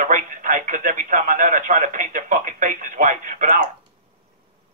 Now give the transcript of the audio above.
The racist type, cause every time I nut, I try to paint their fucking faces white, but I don't.